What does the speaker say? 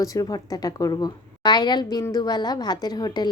কচুর ভর্তাটা করব। ভাইরাল বিন্দুবালা ভাতের হোটেল।